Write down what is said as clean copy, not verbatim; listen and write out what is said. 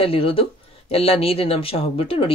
ಅಲ್ಲಿರೋದು ಎಲ್ಲ ನೀರಿನ ಅಂಶ ಹೋಗ್ಬಿಟ್ಟು ನೋಡಿ.